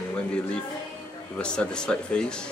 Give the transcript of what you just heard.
When they leave with a satisfied face.